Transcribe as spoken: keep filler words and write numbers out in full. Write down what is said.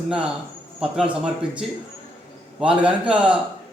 ఉన్న పత్రాలు సమర్పించి వాళ్ళు కనుక.